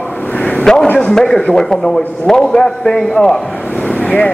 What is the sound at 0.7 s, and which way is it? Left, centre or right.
Speech, centre.